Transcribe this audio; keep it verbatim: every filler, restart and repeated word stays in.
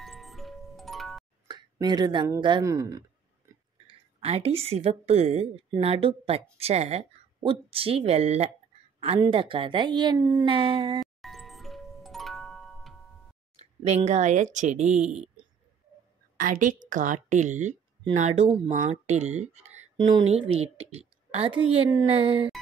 மிருதங்கம். அடி சிவப்பு நடு பச்சை உச்சி வெள்ளை, அந்த கதை என்ன? வெங்காயச் செடி. அடிக்காட்டில் நடுமாட்டில் நுனி வீட்டில், அது என்ன?